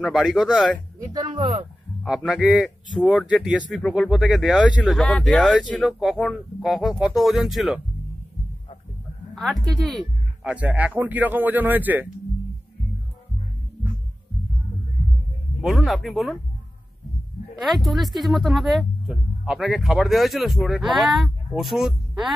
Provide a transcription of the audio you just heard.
আপনার বাড়ি কোথায়? বিদ্যানগর। আপনাকে শুয়োর যে টিএসপি প্রকল্প থেকে দেওয়া হয়েছিল, যখন দেওয়া হয়েছিল কখন কত ওজন ছিল? 8 কেজি। আচ্ছা, এখন কি রকম ওজন হয়েছে বলুন, আপনি বলুন। এই 40 কেজি মতন হবে। আপনাকে খাবার দেওয়া হয়েছিল, শুয়োরের খাবার, ওষুধ? হ্যাঁ।